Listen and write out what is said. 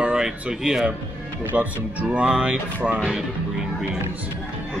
Alright, so here we've got some dry fried green beans.